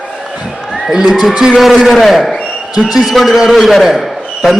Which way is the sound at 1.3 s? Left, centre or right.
Centre.